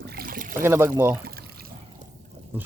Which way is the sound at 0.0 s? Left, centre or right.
Right.